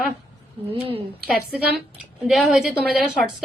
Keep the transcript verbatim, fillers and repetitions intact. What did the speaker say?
হুম capsicum দেওয়া হয়েছে। তোমরা যারা শর্টস।